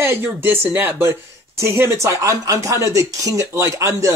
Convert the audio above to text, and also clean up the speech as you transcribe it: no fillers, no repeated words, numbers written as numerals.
you're this and that, but to him, it's like, I'm kind of the king, like, I'm the